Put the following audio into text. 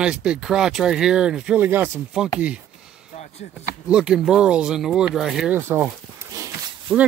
Nice big crotch right here, and it's really got some funky looking burls in the wood right here. So we're going